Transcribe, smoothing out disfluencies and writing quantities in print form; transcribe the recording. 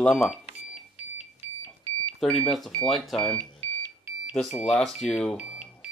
Dilemma. 30 minutes of flight time. This will last you.